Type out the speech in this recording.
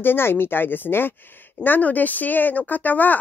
出ないみたいですね。なので、市営の方は